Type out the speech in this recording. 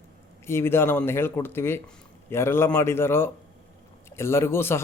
ಈ ವಿಧಾನವನ್ನು ಹೇಳ್ಕೊಡ್ತೀವಿ. ಯಾರೆಲ್ಲ ಮಾಡಿದಾರೋ ಎಲ್ಲರಿಗೂ ಸಹ.